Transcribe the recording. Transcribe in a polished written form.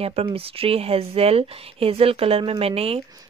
यहाँ पर mystery hazel colour में मैंने।